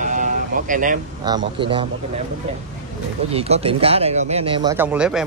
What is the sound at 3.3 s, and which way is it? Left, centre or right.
Speech, centre.